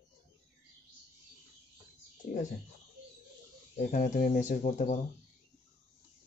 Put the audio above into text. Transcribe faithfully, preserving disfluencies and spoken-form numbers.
ঠিক আছে, এখানে তুমি মেসেজ করতে পারো।